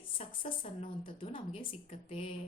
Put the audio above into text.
Success ಅನ್ನುವಂಥದ್ದು ನಮಗೆ ಸಿಕ್ಕತ್ತೆ.